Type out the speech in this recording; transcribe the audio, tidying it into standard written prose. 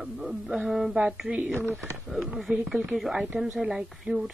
Battery vehicle के जो items है, लाइक फ्लूइड।